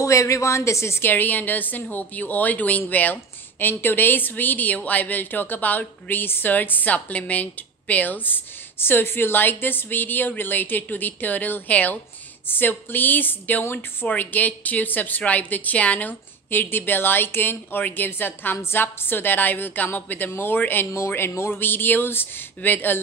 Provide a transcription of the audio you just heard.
Hello everyone, this is Kerry Anderson. Hope you all doing well. In today's video, I will talk about Resurge supplement pills. So if you like this video related to the turtle health, so please don't forget to subscribe the channel, hit the bell icon or give a thumbs up so that I will come up with more and more and more videos with a